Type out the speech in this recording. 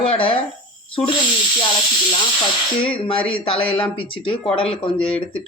கருவாடை சுடு தண்ணி ஊற்றி அலசிக்கலாம். ஃபஸ்ட்டு இது மாதிரி தலையெல்லாம் பிச்சுட்டு குடல் கொஞ்சம் எடுத்துட்டு.